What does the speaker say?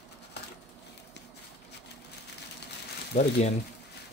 But again,